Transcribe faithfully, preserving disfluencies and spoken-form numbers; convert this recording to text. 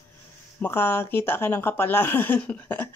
Makakita ka ng kapalaran.